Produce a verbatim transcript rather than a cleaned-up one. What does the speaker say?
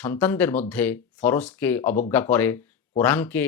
সন্তানদের মধ্যে ফরজকে অবজ্ঞা করে, কোরআনকে।